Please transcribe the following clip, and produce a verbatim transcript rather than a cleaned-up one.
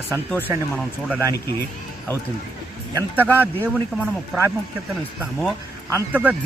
సంతోషాన్ని మనం చూడడానికి అవుతుంది. ఎంతగా దేవునికి మనము ప్రాముఖ్యతను ఇస్తామో అంతగా.